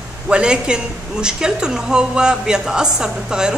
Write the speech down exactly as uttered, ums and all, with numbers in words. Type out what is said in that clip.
ولكن مشكلته ان هو بيتأثر بالتغيرات.